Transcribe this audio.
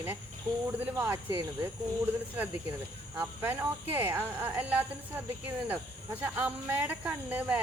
കൂടുതൽ വാച്ച് ചെയ്യണത്, കൂടുതൽ ശ്രദ്ധിക്കുന്നത്. അപ്പൻ ഓക്കെ, എല്ലാത്തിനും ശ്രദ്ധിക്കുന്നുണ്ടാവും. പക്ഷെ അമ്മയുടെ കണ്ണ്.